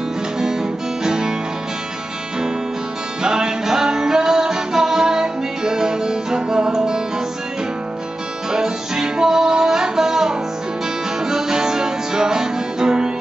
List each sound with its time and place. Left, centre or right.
0.4 s music: centre
3.2 s music: right
8.5 s music: right